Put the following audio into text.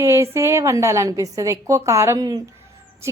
వేసే వండాలనిపిస్తుంది. ఎక్కువ కారం.